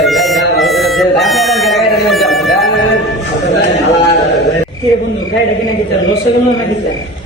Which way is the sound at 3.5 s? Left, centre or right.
Left.